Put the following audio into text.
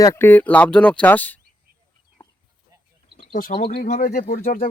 একটি লাভজনক চাষ। তো সামগ্রিকভাবে যে পরিচর্যা।